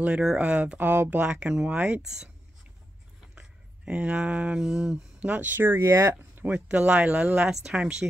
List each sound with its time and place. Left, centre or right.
0.0 s speech: centre
0.7 s speech: right
1.2 s speech: centre
3.3 s speech: centre; by 6.1 s right
6.3 s speech: centre